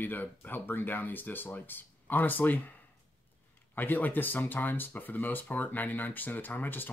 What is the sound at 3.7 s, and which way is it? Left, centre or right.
Speech, left.